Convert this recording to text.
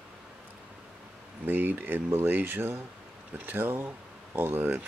Made in Malaysia, Mattel, all the